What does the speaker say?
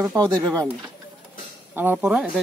পাও দিয়ে এভাবে আনবেন, আনার পরে এটা।